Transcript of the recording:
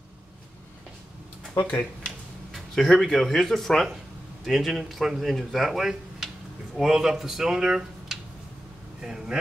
Okay, so here we go. Here's the front. The engine in front of the engine is that way. We've oiled up the cylinder, and now